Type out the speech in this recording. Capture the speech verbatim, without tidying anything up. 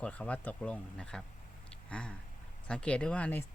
กดคำว่าตกลงนะครับ สังเกตได้ว่าใน